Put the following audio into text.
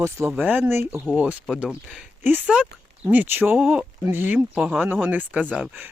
Благословений Господом. Ісак нічого їм поганого не сказав.